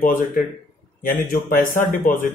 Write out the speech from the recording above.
Deposited, यानी जो पैसा डिपॉजिट।